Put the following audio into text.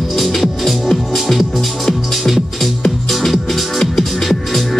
(no speech)